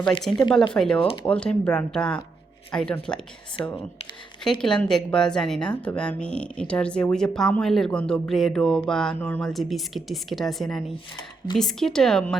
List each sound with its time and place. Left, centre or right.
0.2 s a woman's voice: centre
0.9 s speech: left
1.3 s a woman's voice: centre
4.6 s a woman's voice: centre